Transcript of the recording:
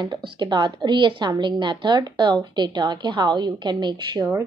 उसके बाद reassembling method of data के how you can make sure.